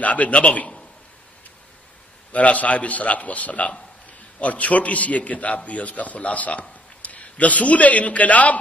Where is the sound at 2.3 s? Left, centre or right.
Left.